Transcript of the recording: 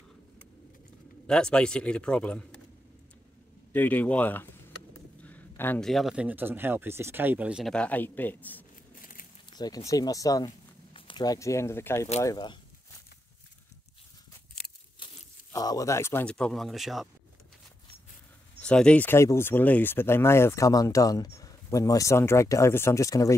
That's basically the problem. Doo-doo wire. And the other thing that doesn't help is this cable is in about 8 bits. So you can see my son dragged the end of the cable over. Oh, well, that explains the problem. I'm going to shut up. So these cables were loose, but they may have come undone when my son dragged it over, so I'm just going to